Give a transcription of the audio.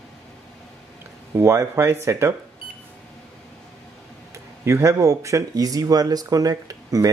Wi-Fi setup. You have an option Easy Wireless Connect,